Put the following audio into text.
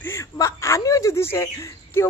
বা আনিও যদি সে কেউ।